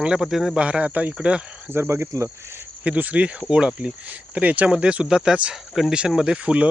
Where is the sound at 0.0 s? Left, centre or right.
Centre.